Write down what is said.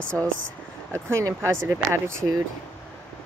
Muscles, a clean and positive attitude.